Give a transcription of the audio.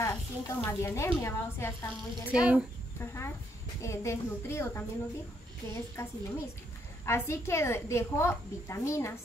Síntomas de anemia, ¿va? O sea, está muy delgado. Sí. Ajá. Desnutrido también nos dijo, que es casi lo mismo. Así que dejó vitaminas.